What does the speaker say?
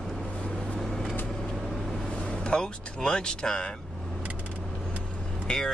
Post lunchtime here.